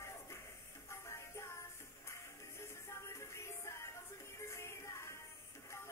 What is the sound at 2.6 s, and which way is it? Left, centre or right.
Music, left.